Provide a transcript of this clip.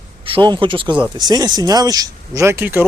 Що вам хочу сказати? Сеня Сінявич вже кілька